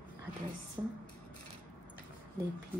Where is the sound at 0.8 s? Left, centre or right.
Centre.